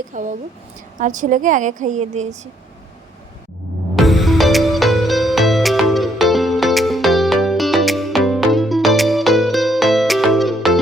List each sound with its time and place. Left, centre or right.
0.1 s a woman's voice: right
3.9 s music: centre